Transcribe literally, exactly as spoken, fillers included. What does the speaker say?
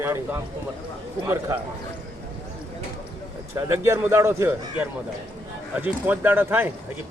ગામ કુમર. કુમરખા. અચ્છા, આજ અગિયારમો દાડો થયો. અગિયારમો દાડો. હજી પાંચ દાડા થાય. હજી.